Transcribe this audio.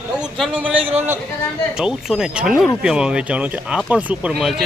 1496 રૂપિયામાં વેચાણો છે. આ પણ સુપર માલ છે.